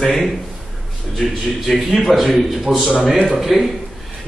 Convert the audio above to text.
Tem de equipa, de posicionamento, ok?